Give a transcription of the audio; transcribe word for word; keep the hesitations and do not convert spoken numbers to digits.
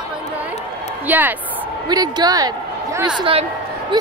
Yes, we did good. Yeah. We survived. We